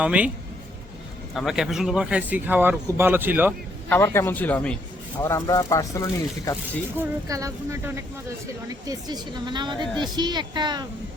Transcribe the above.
আমরা ক্যাফে সুন্দরবন খাইছি, খাবার খুব ভালো ছিল। খাবার কেমন ছিল? আবার আমরা পার্সেলও নিয়েছি, খাচ্ছি। গরুর কালাভুনাটা অনেক মজা ছিল, অনেক টেস্টি ছিল, মানে আমাদের দেশি একটা।